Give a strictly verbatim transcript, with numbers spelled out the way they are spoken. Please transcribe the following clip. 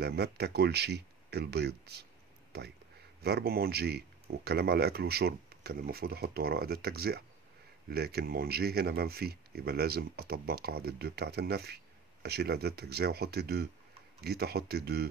ما بتاكلش البيض. طيب، verbe manger والكلام على أكل وشرب، كان المفروض أحط وراه أداة تجزئة، لكن manger هنا منفي، يبقى لازم أطبق قاعدة de بتاعت النفي، أشيل أداة تجزئة وأحط de. جيت أحط de.